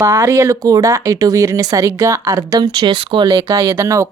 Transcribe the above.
భార్యలు కూడా ఇటు వీరిని సరిగ్గా అర్థం చేసుకోలేక ఏదన్నా.